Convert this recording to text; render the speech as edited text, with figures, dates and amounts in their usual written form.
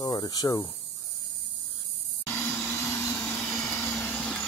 Star of the show.